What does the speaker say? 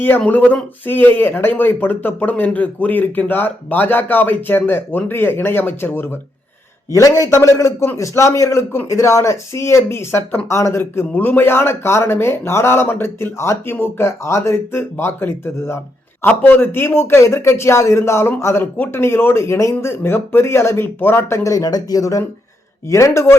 India முழுவதும் CAA நடைமுறைப்படுத்தப்படும் என்று கூறியிருக்கின்றார் பாஜகவைச் சேர்ந்த ஒன்றிய இணையமைச்சர் ஒருவர். இலங்கை தமிழர்களுக்கும் இஸ்லாமியர்களுக்கும் எதிரான CAB சட்டம் ஆனதற்கு முழுமையான காரணமே நாடாளுமன்றத்தில் அதிமுக ஆதரித்து வாக்களித்ததுதான். அப்போது திமுக எதிர்க்கட்சியாக இருந்தாலும் அதன் கூட்டணிகளோடு இணைந்து மிகப்பெரிய அளவில் போராட்டங்களை நடத்தியதுடன் 2 கோடி.